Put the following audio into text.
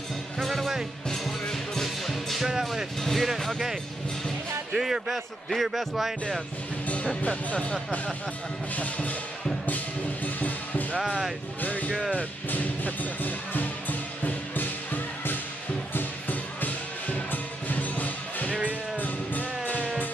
Come run away. Go that way. Okay. Do your best lion dance. Nice. Very good. Here he is. Yay.